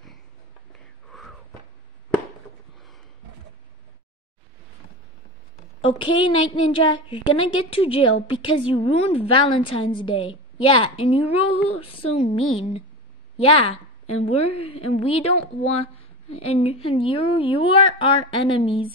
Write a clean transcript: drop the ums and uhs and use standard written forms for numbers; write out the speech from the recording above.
Okay, Night Ninja, you're gonna get to jail because you ruined Valentine's Day. Yeah, and you were so mean. Yeah, and we don't want, and you are our enemies.